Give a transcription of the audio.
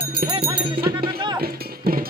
Ei, thani ni saka kaka.